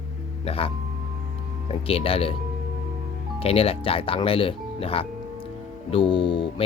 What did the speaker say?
นะครับ สังเกตได้เลย แค่นี้แหละจ่ายตังค์ได้เลยนะครับ ดูไม่